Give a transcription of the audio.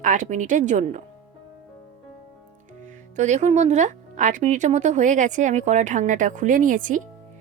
8 মিনিটের জন্য। তো দেখুন বন্ধুরা, 8 মিনিটের মতো হয়ে গেছে। আমি কড়া ঢাকনাটা খুলে নিয়েছি।